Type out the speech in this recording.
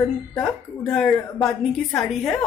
तक उधर बांधनी की साड़ी है।